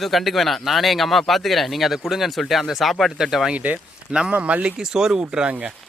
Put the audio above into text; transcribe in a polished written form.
எதுவும் கண்டுக்க வேணாம், நானே எங்கள் அம்மா பார்த்துக்கிறேன், நீங்கள் அதை கொடுங்கன்னு சொல்லிட்டு அந்த சாப்பாட்டு தட்டை வாங்கிட்டு நம்ம மல்லிக்கு சோறு ஊட்டுறாங்க.